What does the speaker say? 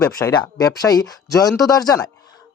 ব্যবসায়ীরা। ব্যবসায়ী জয়ন্ত দাস জানায়,